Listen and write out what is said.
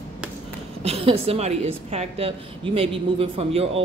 Somebody is packed up. You may be moving from your old